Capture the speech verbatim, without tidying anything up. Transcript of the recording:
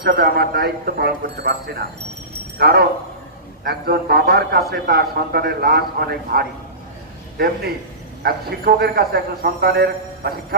হিসাবে আমার দায়িত্ব পালন করতে পারছি না। কারণ একজন বাবার কাছে তার সন্তানের লাশ অনেক ভারী, তেমনি এক শিক্ষকের কাছে একজন সন্তানের বা শিক্ষা।